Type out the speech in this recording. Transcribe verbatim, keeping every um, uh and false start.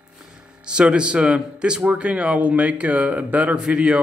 So this, uh, this working, I will make a, a better video.